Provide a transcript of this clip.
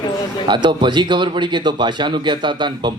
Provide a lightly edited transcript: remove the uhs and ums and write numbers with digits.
આ તો પછી ખબર પડી કે તો ભાષાનું કહેતા હતા ને.